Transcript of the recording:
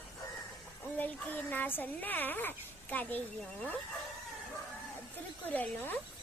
உங்களுக்கு நான் சொன்ன கதையும் திருக்குறளும்.